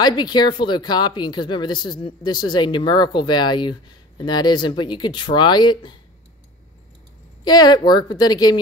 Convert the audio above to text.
I'd be careful though copying, because remember this is a numerical value and that isn't, but you could try it. Yeah, it worked, but then it gave me